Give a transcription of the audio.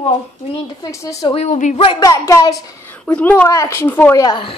Well, we need to fix this, so we will be right back, guys, with more action for you.